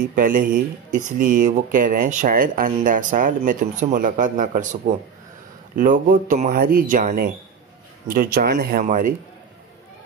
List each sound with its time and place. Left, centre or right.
0.1 s speech: right